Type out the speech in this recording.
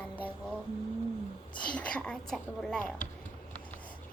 안 되고 제가 잘 몰라요.